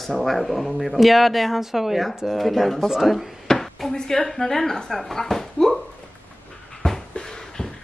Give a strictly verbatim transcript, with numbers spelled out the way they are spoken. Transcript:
Sara Ågård när ni var. Ja, det är hans favorit Ja, fick han en leverpastej. sån. Och vi ska öppna denna sen, va?